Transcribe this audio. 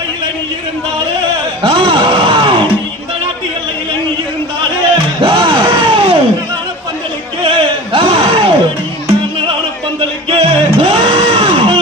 நீ இருந்தாலே, இந்த நாட்டு எல்லையில நீ இருந்தாலே, அன்னதான பந்தலுக்கு, இந்த அன்னதான பந்தலுக்கு.